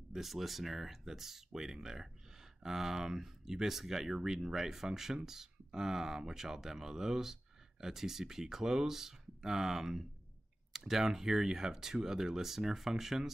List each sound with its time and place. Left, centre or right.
0.1 s speech: centre